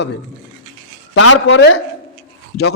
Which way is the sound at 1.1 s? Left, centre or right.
Left.